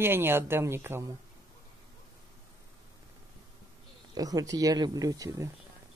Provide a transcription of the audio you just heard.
Я не отдам никому. Хоть я люблю тебя.